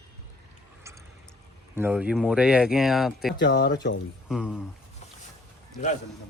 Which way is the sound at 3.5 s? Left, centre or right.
Left.